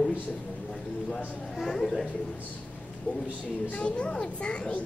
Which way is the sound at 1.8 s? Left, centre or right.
Centre.